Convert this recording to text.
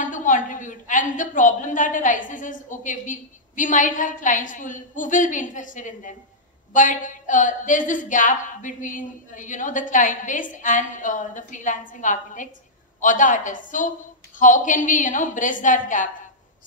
To contribute. And the problem that arises is, okay, we might have clients who will be interested in them, but there's this gap between the client base and the freelancing architects or the artists. So how can we bridge that gap?